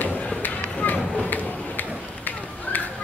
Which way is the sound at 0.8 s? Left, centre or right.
Left.